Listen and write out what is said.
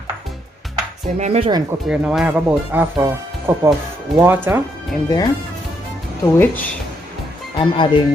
So in my measuring cup here now, I have about half a cup of water in there, to which I'm adding